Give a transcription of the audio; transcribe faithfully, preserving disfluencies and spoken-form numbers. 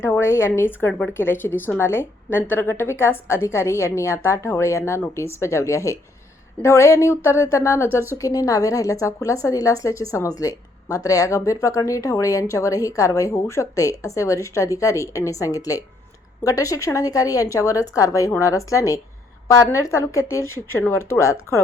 ढवळे यांनीच गडबड केल्याचे दिसून आले. नंतर गटविकास अधिकारी यांनी आता ढवळे यांना नोटीस बजावली आहे. ढवळे यांनी उत्तर देताना नजरचुकीने नावे राहिल्याचा खुलासा दिला असल्याचे समजले. मात्र या गंभीर प्रकरणी ढवळे यांच्यावरही कारवाई होऊ शकते, असे वरिष्ठ अधिकारी यांनी सांगितले. गटशिक्षणाधिकारी यांच्यावरच कारवाई होणार असल्याने पारनेर तालुक्यातील शिक्षण वर्तुळात खळबळ.